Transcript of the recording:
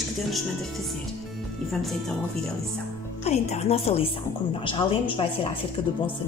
Que Deus nos manda fazer. E vamos então ouvir a lição. Ora então, a nossa lição, como nós já lemos, vai ser acerca do bom